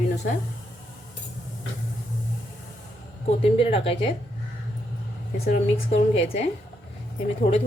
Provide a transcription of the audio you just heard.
चवीनुसार कोथिंबीर टाकायचे आहेत. हे सर्व मिक्स करून घ्यायचं आहे. हे मी थोडे.